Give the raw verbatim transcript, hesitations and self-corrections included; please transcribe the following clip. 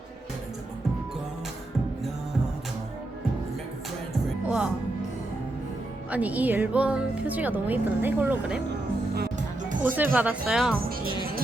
와. 아니, 이 앨범 표지가 너무 이쁜데? 홀로그램? 옷을 받았어요.